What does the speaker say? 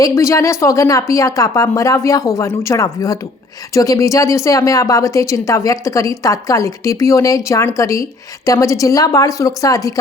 એકબીજાને સોગન આપી આ કાપા મરાવ્યા હોવાનું જણાવ્યું હતું. જોકે બીજા દિવસે અમે આ બાબતે ચિંતા વ્યક્ત કરી તાત્કાલિક ટીપીઓને જાણ કરી તેમજ જિલ્લા બાળ સુરક્ષા અધિકારી.